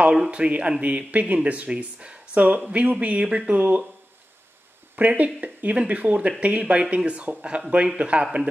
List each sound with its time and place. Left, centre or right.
0.1 s a man's voice: centre
3.5 s speech: right
4.9 s speech: right